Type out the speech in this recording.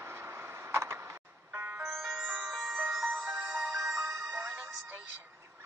Morning Station.